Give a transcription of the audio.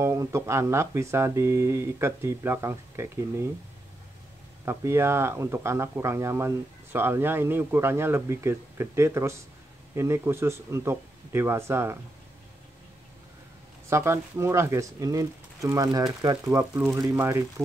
Untuk anak bisa diikat di belakang kayak gini. Tapi ya untuk anak kurang nyaman, soalnya ini ukurannya lebih gede, terus ini khusus untuk dewasa. Sangat murah guys, ini cuman harga 25.000.